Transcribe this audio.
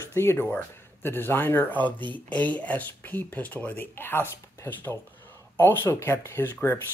Theodore, the designer of the ASP pistol or the ASP pistol, also kept his grips.